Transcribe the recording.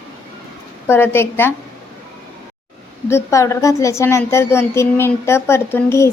परत एकदा दूध पावडर घातल्याच्या नंतर 2-3 मिनटं परतून घ्यायचं.